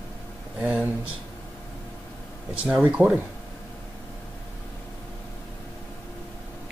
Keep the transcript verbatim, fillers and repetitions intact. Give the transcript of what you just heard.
And it's now recording.